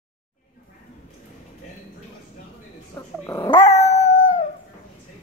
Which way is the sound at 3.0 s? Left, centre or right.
Centre.